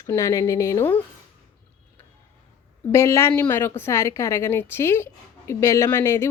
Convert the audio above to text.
నేను. బెల్లాన్ని మరొకసారి కరగనిచ్చి బెల్లం అనేది.